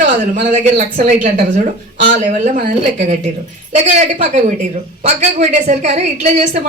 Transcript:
మన దగ్గర లక్షల ఇట్లా అంటారు చూడు, ఆ లెవెల్లో మనల్ని లెక్క కట్టిర్రు. లెక్క కట్టి పక్కకు పెట్టిర్రు. పక్కకు పెట్టేసరికి అరే ఇట్లా చేస్తే.